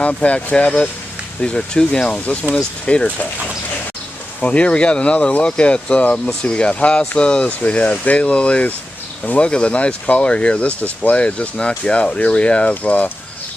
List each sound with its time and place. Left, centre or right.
0.0 s speech: left
4.4 s speech: left